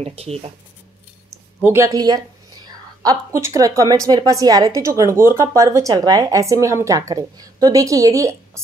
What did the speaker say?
रखिएगा। हो गया क्लियर। अब कुछ कमेंट्स मेरे पास ये आ रहे थे, जो गणगौर का पर्व चल रहा है ऐसे में हम क्या करें। तो देखिए, यदि